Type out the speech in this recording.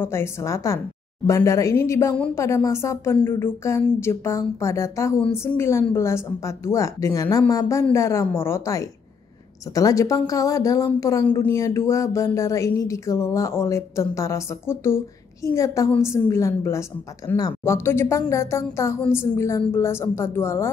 Morotai Selatan. Bandara ini dibangun pada masa pendudukan Jepang pada tahun 1942 dengan nama Bandara Morotai. Setelah Jepang kalah dalam Perang Dunia II, bandara ini dikelola oleh tentara sekutu hingga tahun 1946. Waktu Jepang datang tahun 1942.